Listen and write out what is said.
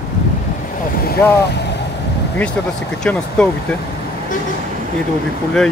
А сега мисля да се кача на стълбите и да обиколя.